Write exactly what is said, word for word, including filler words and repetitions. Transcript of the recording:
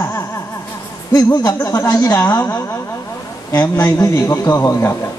Quý vị muốn gặp Đức Phật A Di Đà không? Ngày hôm nay quý vị có cơ hội gặp.